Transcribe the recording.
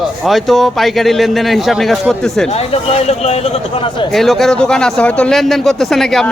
হয়তো পাইকারি লেনদেনের হিসাব নিকাশ করতেছেন। এই লোকেরও দোকান আছে, হয়তো লেনদেন করতেছেন নাকি আপনি?